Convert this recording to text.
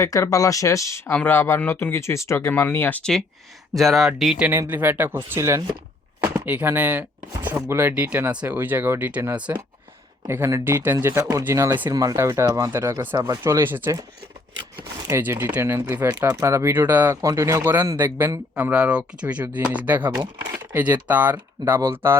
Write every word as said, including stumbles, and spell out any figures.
অপেক্ষার পালা শেষ, আমরা আবার নতুন কিছু স্টকে মাল নিয়ে আসছি। যারা ডি টেন এমপ্লিফায়ারটা খুঁজছিলেন, এখানে সবগুলোই ডি টেন আছে, ওই জায়গায়ও ডি টেন আছে। এখানে ডি টেন যেটা অরিজিনাল আইসির মালটা, ওইটা আমাদের কাছে আবার চলে এসেছে। এই যে ডি টেন এমপ্লিফায়ারটা, আপনারা ভিডিওটা কন্টিনিউ করেন, দেখবেন আমরা আরও কিছু কিছু জিনিস দেখাবো। এই যে তার, ডাবল তার।